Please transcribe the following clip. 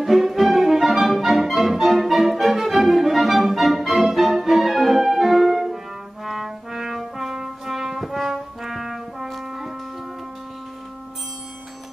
(no speech)